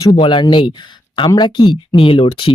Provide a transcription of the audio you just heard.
বলার নেই। আমরা কি নিয়ে লড়ছি?